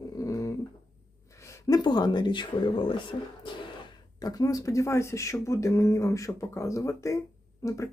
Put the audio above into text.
Непогана річ виявилася. Так, ну сподіваюся, що буде мені вам що показувати. Наприклад.